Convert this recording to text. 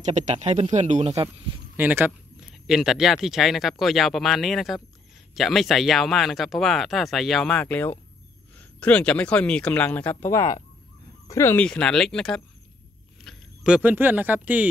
จะไปตัดให้เพื่อนๆดูนะครับนี่นะครับเอ็นตัดหญ้าที่ใช้นะครับ ก็ยาวประมาณนี้นะครับ จะไม่ใส่ยาวมากนะครับ เพราะว่าถ้าใส่ยาวมากแล้ว เครื่องจะไม่ค่อยมีกำลังนะครับ เพราะว่า เครื่องมีขนาดเล็กนะครับ เผื่อเพื่อนๆนะครับที่